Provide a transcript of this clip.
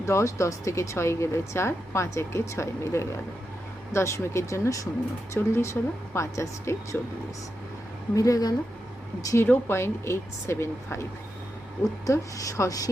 10, 10 থেকে 6 গেলে 4, 5 একে 6 মিলে গেল। দশমিকের জন্য 0, 40 হলো, 5 আষ্টে 40 মিলে গেল। 0.875। উত্তর।